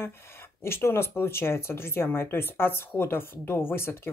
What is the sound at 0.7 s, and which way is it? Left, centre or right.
Speech, left.